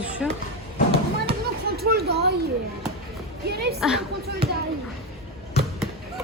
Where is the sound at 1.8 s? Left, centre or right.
Right.